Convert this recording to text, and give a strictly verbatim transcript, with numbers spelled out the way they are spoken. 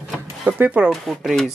The paper output tray is.